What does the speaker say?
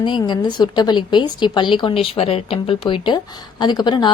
இங்கேருந்து சுருட்டப்பள்ளி போய் ஸ்ரீ பள்ளிகொண்டேஸ்வரர் டெம்பிள் போயிட்டு அதுக்கப்புறம்